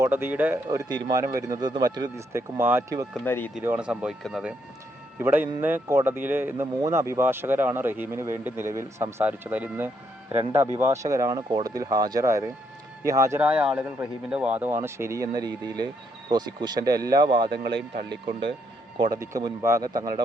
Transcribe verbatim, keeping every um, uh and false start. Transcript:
കോടതിയുടെ ഒരു തീരുമാനം വരുന്നത് അത് മറ്റൊരു ദിവസത്തേക്ക് മാറ്റി വെക്കുന്ന രീതിയിലുമാണ് സംഭവിക്കുന്നത്. ഇവിടെ ഇന്ന് കോടതിയിൽ ഇന്ന് മൂന്ന് അഭിഭാഷകരാണ് റഹീമിന് വേണ്ടി നിലവിൽ സംസാരിച്ചത്. അതിൽ ഇന്ന് രണ്ട് അഭിഭാഷകരാണ് കോടതിയിൽ ഹാജരായത്. ഈ ഹാജരായ ആളുകൾ റഹീമിന്റെ വാദമാണ് ശരി എന്ന രീതിയിൽ പ്രോസിക്യൂഷന്റെ എല്ലാ വാദങ്ങളെയും തള്ളിക്കൊണ്ട് കോടതിക്ക് മുൻപാകെ തങ്ങളുടെ